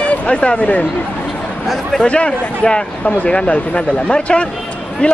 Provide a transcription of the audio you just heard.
Ahí está, miren. Pues ya estamos llegando al final de la marcha. Y la